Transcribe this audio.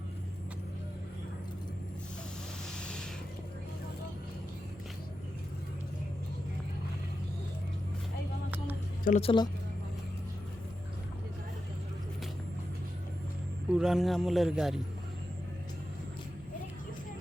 চলো চলো, পুরান আমলের গাড়ি।